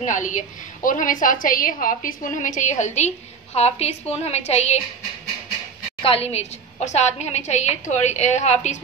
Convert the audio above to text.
बना ली है। और हमें साथ चाहिए हाफ टी स्पून हमें चाहिए हल्दी, हाफ टी स्पून हमें चाहिए काली मिर्च और साथ में हमें चाहिए थोड़ी हाफ टी।